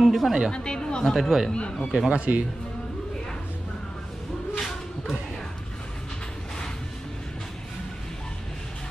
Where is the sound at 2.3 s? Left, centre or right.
Right.